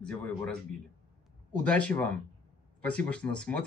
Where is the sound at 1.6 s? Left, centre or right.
Centre.